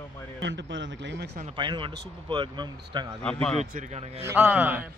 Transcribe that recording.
மாதிரி வந்துட்டு பாரு, அந்த கிளைமேக்ஸ் அந்த பையனுக்கு வந்துட்டு சூப்பர் பவர் மாதிரி முடிச்சிட்டாங்க. அது எதுக்கு வச்சிருக்கானுங்க?